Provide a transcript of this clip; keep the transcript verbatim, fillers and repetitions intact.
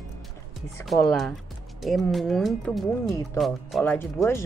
Esse colar é muito bonito, ó. Colar de duas.